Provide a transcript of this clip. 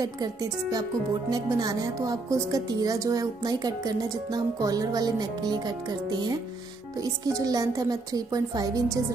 Cut करते हैं जिसपे आपको बोट नेक बनाना है, तो आपको उसका तीरा जो है उतना ही कट करना है जितना हम कॉलर वाले नेक के लिए कट करते हैं। तो इसकी जो लेंथ है मैं 3.5 इंचेस।